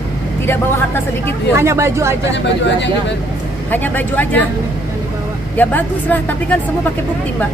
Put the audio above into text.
Tidak bawa harta sedikit pun. Hanya baju aja. Hanya baju aja. Hanya baju aja. Ya baguslah, tapi kan semua pakai bukti, Mbak.